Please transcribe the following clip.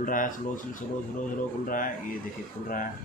रहा है, slow slow slow slow slow खुल रहा है। ये देखिए खुल रहा है।